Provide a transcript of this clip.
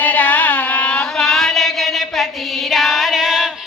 బాలగణపతి రారా.